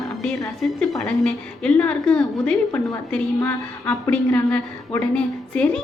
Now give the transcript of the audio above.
அப்படியே ரசித்து பழகுனேன், எல்லாருக்கும் உதவி பண்ணுவா தெரியுமா அப்படிங்கிறாங்க. உடனே சரி.